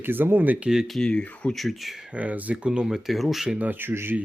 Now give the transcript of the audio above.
Такі замовники, які хочуть зекономити гроші на чужій.